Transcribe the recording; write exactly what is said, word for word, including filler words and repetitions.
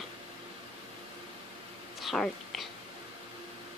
It's hard.